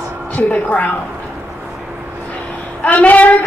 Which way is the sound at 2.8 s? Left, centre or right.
Left.